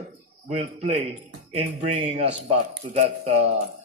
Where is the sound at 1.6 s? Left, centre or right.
Right.